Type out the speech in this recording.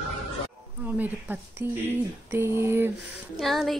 और मेरे पति देव। यहाँ।